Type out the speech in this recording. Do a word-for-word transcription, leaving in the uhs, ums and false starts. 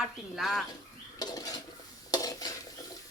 சாப்பிட்டீங்களா?